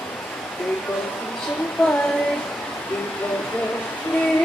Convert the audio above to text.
ได้โปรดทิ้งฉันไป ได้โปรดเธอหนี